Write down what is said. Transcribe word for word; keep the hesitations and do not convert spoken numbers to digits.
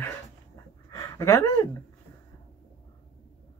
I got in!